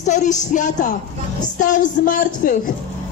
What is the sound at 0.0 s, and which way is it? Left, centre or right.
A woman's voice, left.